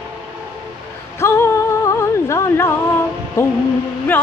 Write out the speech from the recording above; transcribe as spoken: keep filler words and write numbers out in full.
탄산라 공명.